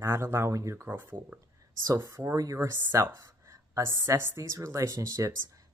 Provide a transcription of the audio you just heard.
Not allowing you to grow forward. So for yourself, assess these relationships.